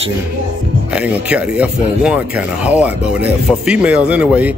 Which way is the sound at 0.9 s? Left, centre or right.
Centre.